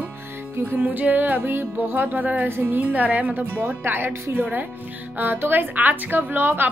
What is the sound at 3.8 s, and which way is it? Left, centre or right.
A woman's voice, right.